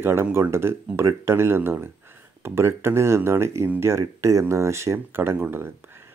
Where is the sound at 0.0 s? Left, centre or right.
Right.